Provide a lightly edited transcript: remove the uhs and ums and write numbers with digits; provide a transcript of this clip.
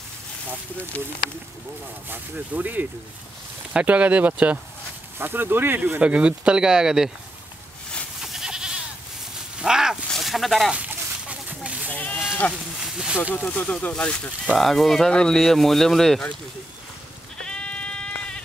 বাছুরের দড়ি একটু আগা দে বাচ্চা, বাছুরের দড়ি একটু তাহলে গায়ে আগা দে। হ্যাঁ সামনে দাঁড়া। পাগল ছাগল নিয়ে মইলাম রে।